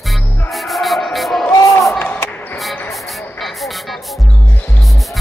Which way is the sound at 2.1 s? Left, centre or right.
Left.